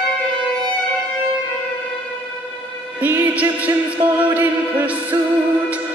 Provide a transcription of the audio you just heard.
The Egyptians followed in pursuit.